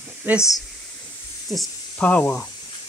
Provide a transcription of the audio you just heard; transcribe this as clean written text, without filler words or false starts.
This power.